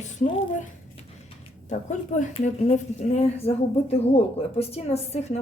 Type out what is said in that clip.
Основи. Так, хоч би не загубити голку. Я постійно з цих.